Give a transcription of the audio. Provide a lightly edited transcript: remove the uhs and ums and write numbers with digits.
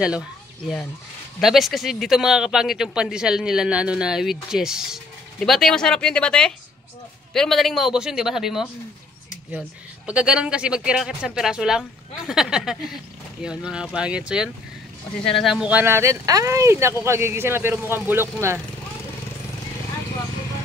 Yan. The best kasi dito mga kapangit yung pandesal nila na ano na with cheese. Di ba te, masarap yun, di ba te? Pero madaling maubos yun, di ba sabi mo? Yun. Pagka ganun kasi magtira kahit isang piraso lang. Yun mga kapangit. So yun. Pasensya na sa mukha natin. Ay, naku kagigising na pero mukhang bulok na.